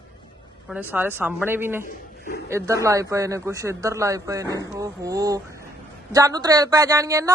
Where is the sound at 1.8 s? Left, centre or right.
Left.